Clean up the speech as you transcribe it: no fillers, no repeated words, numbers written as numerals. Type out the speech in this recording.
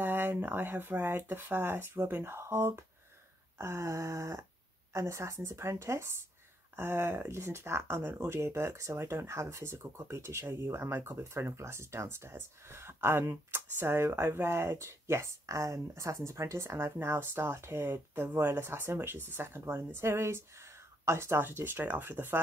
Then I have read the first Robin Hobb, An Assassin's Apprentice. Listened to that on an audiobook, so I don't have a physical copy to show you, and my copy of Throne of Glass is downstairs. So I read, yes, Assassin's Apprentice, and I've now started The Royal Assassin, which is the second one in the series. I started it straight after the first.